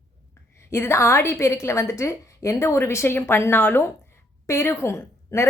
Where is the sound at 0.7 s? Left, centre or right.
Left.